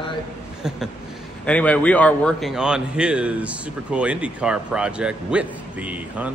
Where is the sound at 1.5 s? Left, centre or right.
Centre.